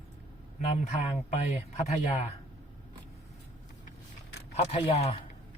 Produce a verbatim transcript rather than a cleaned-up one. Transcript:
นำทางไปพัทยา พัทยา